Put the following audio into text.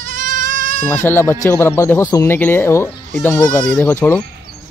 माशाल्लाह बच्चे को बराबर देखो सूंघने के लिए वो एकदम वो कर रही है, देखो छोड़ो।